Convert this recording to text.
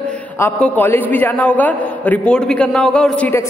आपको कॉलेज भी जाना होगा, रिपोर्ट भी करना होगा और सीट।